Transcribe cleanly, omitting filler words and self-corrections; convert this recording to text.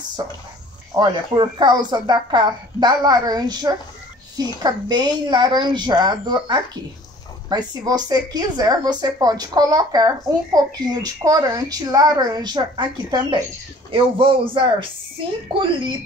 Soda. Olha, por causa da laranja, fica bem laranjado aqui. Mas se você quiser, você pode colocar um pouquinho de corante laranja aqui também. Eu vou usar 5 litros.